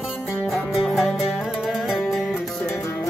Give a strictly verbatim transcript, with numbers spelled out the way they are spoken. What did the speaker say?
أبو حنان.